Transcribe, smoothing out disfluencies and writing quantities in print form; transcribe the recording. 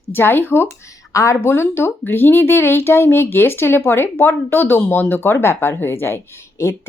যাই হোক, আর বলুন তো, গৃহিণীদের এই টাইমে গেস্ট এলে পরে বড্ড দম বন্ধকর ব্যাপার হয়ে যায়। এর।